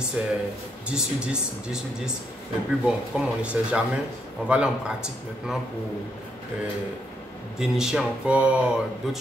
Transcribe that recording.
C'est 10 sur 10, 10 sur 10. Et puis bon, comme on ne sait jamais, on va aller en pratique maintenant pour dénicher encore d'autres.